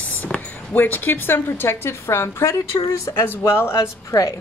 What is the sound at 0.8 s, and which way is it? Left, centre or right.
A woman's voice, left.